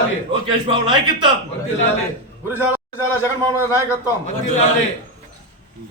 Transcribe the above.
లోకేష్ బాబు నాయకత్వం. గురజాల జగన్మోహన్ రెడ్డి నాయకత్వం.